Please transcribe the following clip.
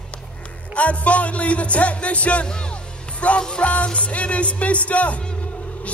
And finally, the technician from France, it is Mr.